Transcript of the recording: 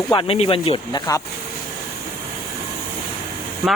ทุกวันไม่มีวันหยุดนะครับ